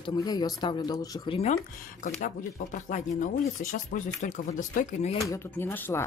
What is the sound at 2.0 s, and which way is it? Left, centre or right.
Speech, left.